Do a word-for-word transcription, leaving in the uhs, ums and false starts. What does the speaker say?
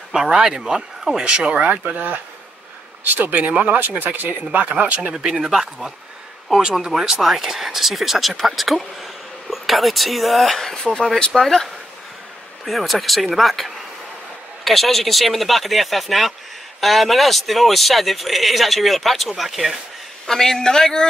My ride in one, only a short ride, but uh, still been in one. I'm actually going to take a seat in the back. I've actually never been in the back of one. Always wondered what it's like to see if it's actually practical. Got Cali T there, four five eight Spider. But yeah, we'll take a seat in the back. Okay, so as you can see, I'm in the back of the F F now. Um, and as they've always said, it is actually really practical back here. I mean, the leg room.